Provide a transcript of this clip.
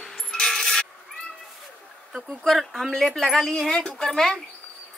तो कुकर हम लेप लगा लिए हैं कुकर में।